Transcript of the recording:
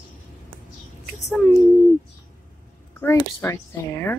Got some grapes right there.